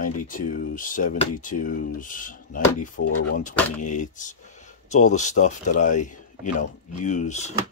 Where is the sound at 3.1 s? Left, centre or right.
Left.